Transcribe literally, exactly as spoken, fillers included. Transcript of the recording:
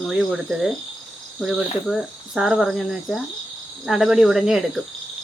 മൊഴി കൊടുത്തത്. മൊഴി കൊടുത്തപ്പോൾ സാറ് പറഞ്ഞതെന്ന് വെച്ചാൽ നടപടി ഉടനെ എടുക്കും.